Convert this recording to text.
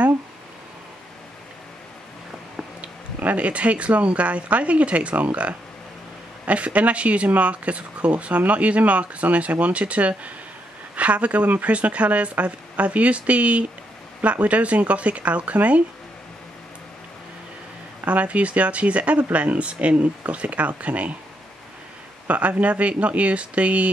And it takes longer. I think it takes longer. Unless you're using markers, of course. I'm not using markers on this. I wanted to have a go with my Prismacolors. I've used the Black Widows in Gothic Alchemy, and I've used the Arteza Everblends in Gothic Alchemy, but I've never not used the